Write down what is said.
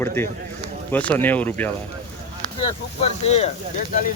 પડતી 290 રૂપિયા ભાવ. સુપર છે 42.